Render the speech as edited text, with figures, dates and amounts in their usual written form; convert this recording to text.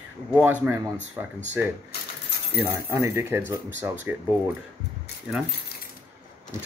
A wise man once fucking said, you know, only dickheads let themselves get bored, you know?